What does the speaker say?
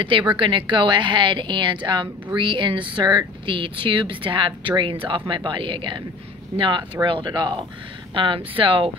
They were gonna go ahead and reinsert the tubes to have drains off my body again. Not thrilled at all. So.